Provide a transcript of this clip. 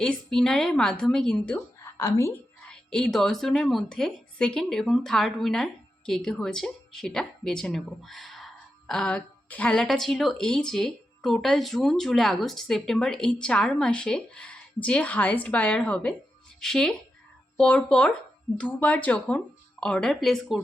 এই স্পিনারের মাধ্যমে কিন্তু আমি এই 10 জনের মধ্যে সেকেন্ড এবং থার্ড উইনার কে কে হয়েছে সেটা বেছে নেব। খেলাটা ছিল এই যে total June, July, August, September এই 4 মাসে যে হায়েস্ট বায়ার হবে সে পরপর দুবার যখন অর্ডার প্লেস।